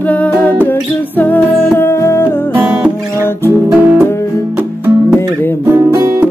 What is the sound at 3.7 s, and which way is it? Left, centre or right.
Music, centre.